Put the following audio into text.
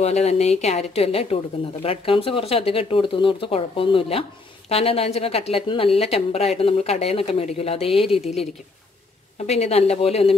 അതുപോലെ തന്നെ ഈ ക്യാരറ്റും എല്ലാം ഇട്ട് കൊടുക്കുന്നത്. ബ്രെഡ് ക്രംസ് കുറച്ച് അധികം ഇട്ട് കൊടുത്തു എന്ന് ഓർത്ത് കുഴപ്പമൊന്നുമില്ല. കാരണം എന്താണെന്ന് വെച്ചിട്ടുണ്ടെങ്കിൽ കട്ട്ലറ്റിന് നല്ല ടെമ്പറായിട്ട് നമ്മൾ കടയിൽ നിന്നൊക്കെ മേടിക്കില്ല, അതേ രീതിയിലിരിക്കും. അപ്പോൾ ഇനി നല്ലപോലെ ഒന്ന്